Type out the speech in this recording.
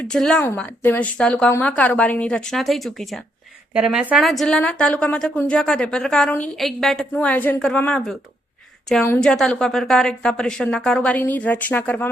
જિલ્લાઓમાં તેમજ તાલુકાઓમાં કારોબારીની રચના થઈ ચૂકી છે, ત્યારે મહેસાણા જિલ્લાના તાલુકા મથક ઊંઝા ખાતે પત્રકારોની એક બેઠકનું આયોજન કરવામાં આવ્યું હતું, જ્યાં ઊંઝા તાલુકા પત્રકાર એકતા પરિષદના કારોબારીની રચના કરવામાં.